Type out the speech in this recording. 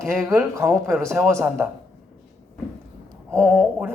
계획을 과목별로 세워서 한다. 우리.